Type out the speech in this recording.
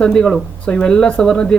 ಸಂಧಿಗಳು. So ಇವೆಲ್ಲ ಸವರ್ಣ.